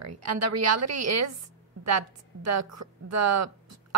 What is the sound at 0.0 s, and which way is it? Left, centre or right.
A woman's voice, right.